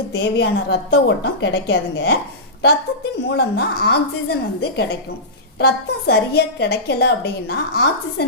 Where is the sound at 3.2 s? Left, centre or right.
Left.